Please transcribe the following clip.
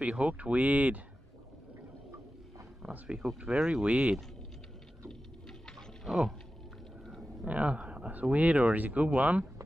Be hooked weird. Must be hooked very weird. Oh, yeah, that's weird, or he's a good one.